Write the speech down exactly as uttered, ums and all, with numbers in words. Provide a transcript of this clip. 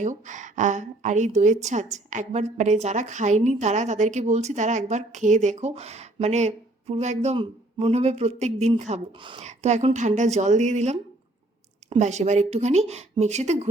হোক, আর এই দইয়ের ছাঁচ একবার মানে যারা খায়নি তারা, তাদেরকে বলছি তারা একবার খেয়ে দেখো, মানে পুরো একদম মনে হবে প্রত্যেক দিন খাবো। তো এখন ঠান্ডা জল দিয়ে দিলাম, ব্যাস এবার একটুখানি মিক্সিতে।